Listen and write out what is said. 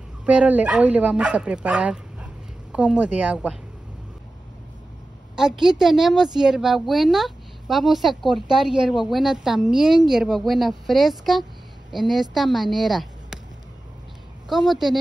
Pero hoy le vamos a preparar como de agua. Aquí tenemos hierbabuena. Vamos a cortar hierbabuena también, hierbabuena fresca, en esta manera. Como tenemos.